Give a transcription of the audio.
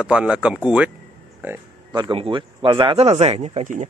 Toàn là cầm cù hết. Đấy, toàn cầm cù hết. Và giá rất là rẻ nhé các anh chị nhé.